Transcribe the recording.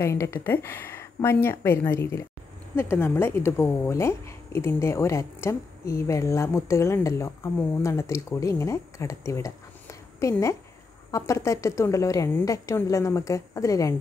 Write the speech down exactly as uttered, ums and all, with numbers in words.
അതിന്റെ അറ്റത്ത് മഞ്ഞ വരുന്ന രീതിയിൽ. എന്നിട്ട് നമ്മൾ ഇതുപോലെ ഇതിന്റെ ഒരറ്റം ഈ വെള്ള മുത്തുകളുണ്ടല്ലോ ആ മൂന്നെണ്ണത്തിൽ കൂടി ഇങ്ങനെ കടത്തിവിടുക. പിന്നെ അപ്പുറത്തെ അറ്റത്തുണ്ടല്ലോ രണ്ടറ്റം ഉണ്ടല്ലോ നമുക്ക്, അതിൽ രണ്ട്.